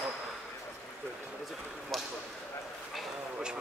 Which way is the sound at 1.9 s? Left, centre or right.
Centre.